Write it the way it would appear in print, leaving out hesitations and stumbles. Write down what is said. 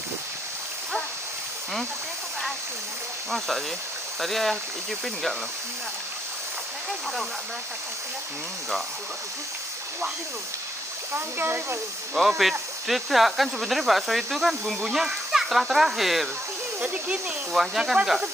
Hmm? Katanya kok nggak asin ya? Masa sih? Tadi ayah icipin enggak loh? Enggak. Mereka juga enggak berasa asinan. Enggak. Wah, ini loh. Kan kari. Oh, beda. Kan sebenarnya bakso itu kan bumbunya setelah terakhir. Jadi gini. Kuahnya kan enggak.